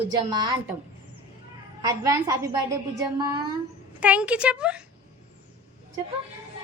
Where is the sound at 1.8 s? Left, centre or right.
Centre.